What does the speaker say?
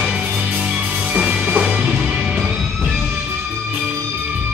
(no speech)